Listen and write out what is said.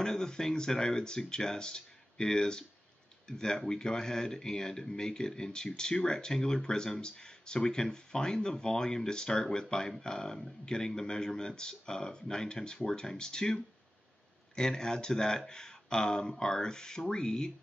One of the things that I would suggest is that we go ahead and make it into two rectangular prisms so we can find the volume to start with by getting the measurements of 9 times 4 times 2 and add to that our 3.